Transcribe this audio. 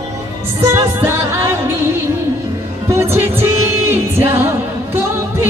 傻傻爱你，不去计较公平。